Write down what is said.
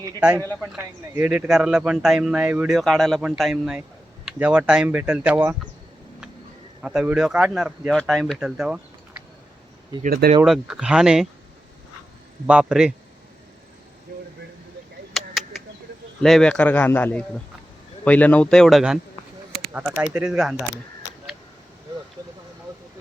Time पण time नाही. Edit करायला पण टाईम नाही, व्हिडिओ काढायला पण टाईम नाही. जेव्हा टाईम भेटेल तेव्हा आता व्हिडिओ काढणार, जेव्हा टाईम भेटेल तेव्हा. इकडे तर एवढं घाण आहे, बापरे, लय बेकार घाण झाले इकडं. पहिलं नव्हतं एवढं घाण, आता काहीतरीच घाण झाले.